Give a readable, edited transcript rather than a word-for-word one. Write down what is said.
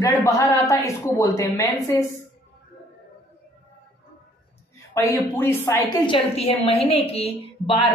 Blood बाहर आता है, इसको बोलते हैं मेंसेस। और ये पूरी साइकिल चलती है महीने की, बार।